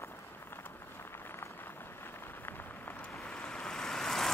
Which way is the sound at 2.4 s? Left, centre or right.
Left.